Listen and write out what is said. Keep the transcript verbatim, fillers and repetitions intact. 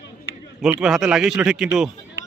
Goalkeeper হাতে লাগিয়েছিল ঠিক, কিন্তু।